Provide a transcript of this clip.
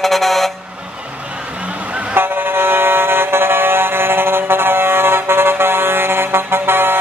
(no speech)